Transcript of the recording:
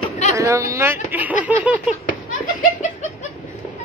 Ano man?